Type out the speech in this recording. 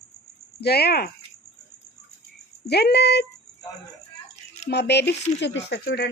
జయా, జన్నత్, మా బేబీస్ని చూపిస్తా చూడండి.